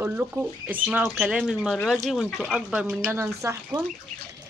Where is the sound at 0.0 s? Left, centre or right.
Centre.